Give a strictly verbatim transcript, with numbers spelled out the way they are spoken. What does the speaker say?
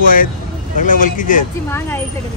आहेत, सगळ्या वलकीचे आहेत. महाग आहे सगळे.